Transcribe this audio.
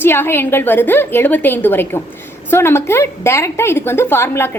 தொடர்ச்சியாக எண்கள் வருது 75 வரைக்கும். ஸோ நமக்கு டைரக்டாக இதுக்கு வந்து ஃபார்முலா.